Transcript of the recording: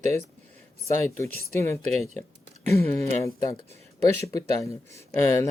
Тест сайту, частина третя. Так, перше питання.